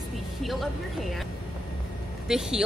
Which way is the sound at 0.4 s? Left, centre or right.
Centre.